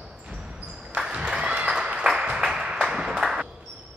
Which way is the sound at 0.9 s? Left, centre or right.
Centre.